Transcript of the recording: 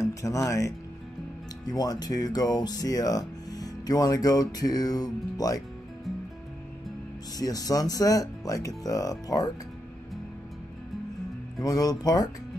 Tonight, you want to go see a, do you want to go to, like, see a sunset, like at the park? You want to go to the park?